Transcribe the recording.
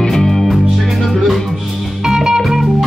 Singing the blues.